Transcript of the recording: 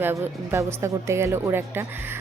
ব্যবস্থা করতে গেল ওর একটা।